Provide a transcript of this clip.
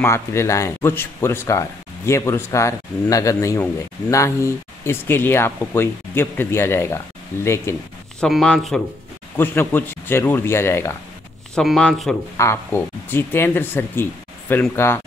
हम आपके लिए लाए कुछ पुरस्कार। ये पुरस्कार नगद नहीं होंगे, ना ही इसके लिए आपको कोई गिफ्ट दिया जाएगा, लेकिन सम्मान स्वरूप कुछ न कुछ जरूर दिया जाएगा। सम्मान स्वरूप आपको जितेंद्र सर की फिल्म का।